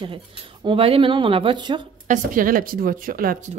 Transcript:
On va aller maintenant dans la voiture, aspirer la petite voiture,